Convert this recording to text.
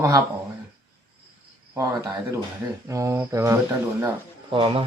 มารับเอาพ่อก็ตายแต่โดนแล้วเด้ อ๋อแปลว่า เบิดแต่โดนแล้ว พ่อมา